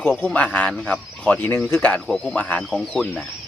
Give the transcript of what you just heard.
ควบคุมอาหารครับ ข้อที่หนึ่งคือการควบคุมอาหารของคุณนะ